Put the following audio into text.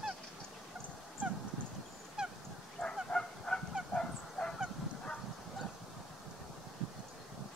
(no speech)